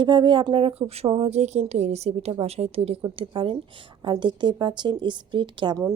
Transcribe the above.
এভাবে আপনারা খুব সহজেই কিন্তু এই রেসিপিটা বাসায় তৈরি করতে পারেন। আর দেখতেই পাচ্ছেন স্পিড কেমন।